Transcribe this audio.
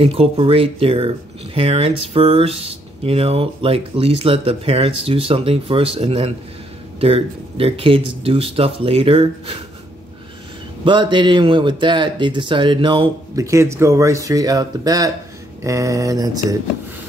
incorporate their parents first, you know, like at least let the parents do something first and then their kids do stuff later. But they didn't went with that. They decided, no, the kids go right straight out the bat, and that's it.